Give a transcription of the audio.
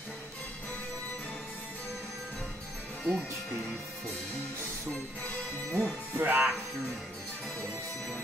Okay, folks, so we're back here in this place again.